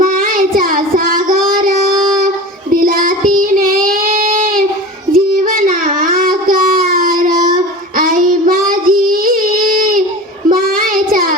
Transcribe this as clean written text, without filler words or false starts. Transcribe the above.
मायेचा सागर दिला तिने जीवनाकार. आई माझी मायेचा.